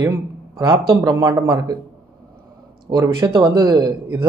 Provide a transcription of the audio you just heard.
பிராப்தம் பிரம்மாண்டமாக இருக்குது. ஒரு விஷயத்தை வந்து இதுதான்.